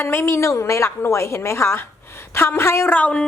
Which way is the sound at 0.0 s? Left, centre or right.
Left.